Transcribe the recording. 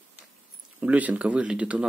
Блесенка выглядит у нас.